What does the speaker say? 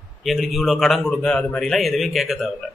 எங்களுக்கு இவ்வளோ கடன் கொடுங்க, அது மாதிரிலாம் எதுவுமே கேட்க தேவையில்ல.